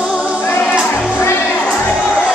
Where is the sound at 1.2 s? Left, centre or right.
Left.